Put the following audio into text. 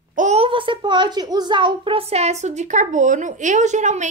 Ou você pode usar o processo de carbono. Eu geralmente